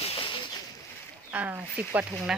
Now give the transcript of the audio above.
10 กว่าถุงนะ